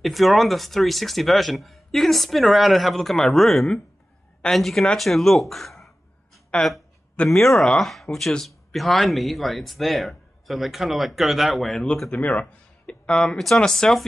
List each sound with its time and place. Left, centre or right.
0.0 s a woman's voice: centre
12.1 s speech: left